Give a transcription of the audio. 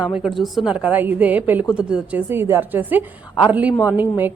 ఇక్కడ చూస్తున్నారు కదా, ఇదే పెళ్లి కూతురు వచ్చేసి ఇది వచ్చేసి అర్లీ మార్నింగ్.